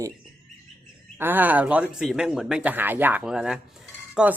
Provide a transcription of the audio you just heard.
ล้อ14แม่งเหมือนแม่งจะหายากเหมือนกันนะ ก็